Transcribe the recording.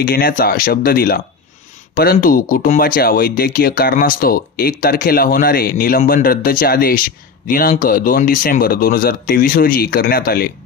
घेण्याचा शब्द दिला. परंतु कुटुंबाच्या वैद्यकीय कारणास्तव 1 तारखेला होणारे निलंबन रद्दचे आदेश दिनांक 2 डिसेंबर 2023 रोजी करण्यात आले.